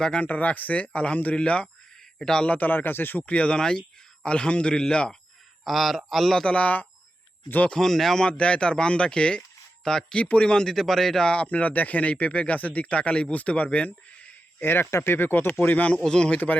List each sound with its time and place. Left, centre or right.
0.2 s speech: left
2.1 s a man's voice: centre
2.4 s speech: left
3.2 s speech: left
5.6 s speech: centre
6.4 s speech: left
7.4 s speech: left
7.8 s speech: centre
8.2 s speech: left
10.2 s speech: left; by 11.3 s centre
11.3 s speech: left
14.6 s speech: left
16.0 s speech: centre